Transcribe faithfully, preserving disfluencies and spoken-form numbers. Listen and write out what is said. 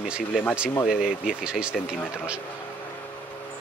Admisible máximo de dieciséis centímetros.